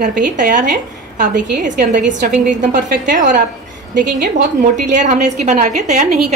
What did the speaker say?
घर पे ही तैयार है। आप देखिए इसके अंदर की स्टफिंग भी एकदम परफेक्ट है और आप देखेंगे बहुत मोटी लेयर हमने इसकी बना के तैयार नहीं।